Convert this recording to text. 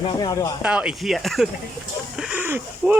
ไม่เอาดีกว่า เอาไอ้เหี้ย